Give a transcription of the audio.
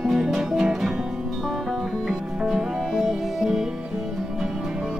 (no speech)